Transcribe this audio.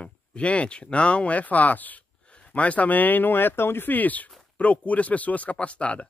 Gente, não é fácil, mas também não é tão difícil. Procure as pessoas capacitadas.